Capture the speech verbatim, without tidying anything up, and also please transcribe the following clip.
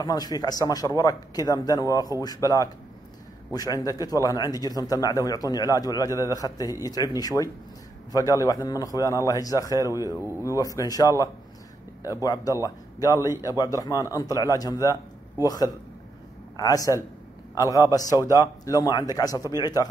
الرحمن إيش فيك؟ عسى ما شر وراك كذا مدنوخ وش بلاك وش عندك؟ قلت والله أنا عندي جرثومة المعدة ويعطوني علاج، والعلاج هذا إذا أخذته يتعبني شوي. فقال لي واحد من اخويانا الله يجزاه خير ويوفقه ان شاء الله، أبو عبد الله، قال لي أبو عبد الرحمن انطل علاجهم ذا واخذ عسل الغابة السوداء، لو ما عندك عسل طبيعي تاخذ.